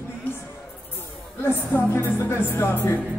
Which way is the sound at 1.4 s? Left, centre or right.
Left.